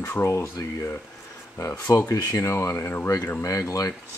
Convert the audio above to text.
Controls the focus, you know, in a regular Maglite.